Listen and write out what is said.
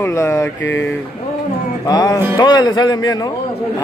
La que... Ah, todas le salen bien, ¿no?